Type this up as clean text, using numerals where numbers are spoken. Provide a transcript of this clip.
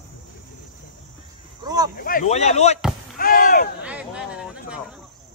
គ្រាប់ លួចហើយលួច។ អូច្រក។